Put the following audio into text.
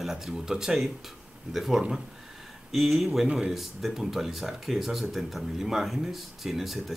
El atributo shape, de forma, y bueno, es de puntualizar que esas 70.000 imágenes tienen